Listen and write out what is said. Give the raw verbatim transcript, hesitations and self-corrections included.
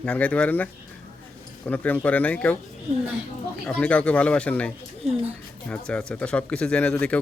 গান গাইতে পারেন না? কোনো প্রেম করে নাই কেউ? না। আপনি কাউকে ভালোবাসেন নাই? না। আচ্ছা আচ্ছা, তা সব কিছু জেনে যদি কেউ।